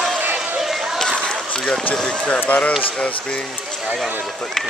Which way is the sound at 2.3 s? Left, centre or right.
Left.